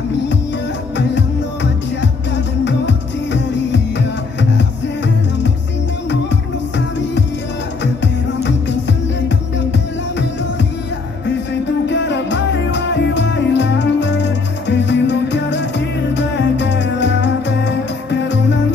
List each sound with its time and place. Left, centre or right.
0.9 s music: left
8.8 s music: left
11.9 s music: left